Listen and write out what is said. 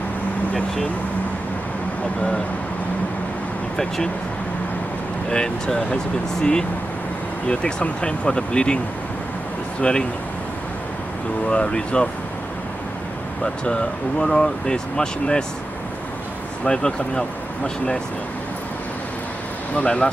Injection for the infection, and as you can see, it will take some time for the bleeding, the swelling to resolve, but overall there is much less saliva coming out, much less. Not like last.